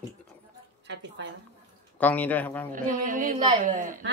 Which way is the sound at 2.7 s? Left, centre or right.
Right.